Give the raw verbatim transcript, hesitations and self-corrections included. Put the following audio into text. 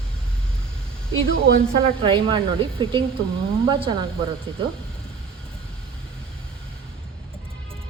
ಇದು ಒಂದ್ಸಲ ಟ್ರೈ ಮಾಡಿ ನೋಡಿ, ಫಿಟ್ಟಿಂಗ್ ತುಂಬ ಚೆನ್ನಾಗಿ ಬರುತ್ತಿದ್ದು.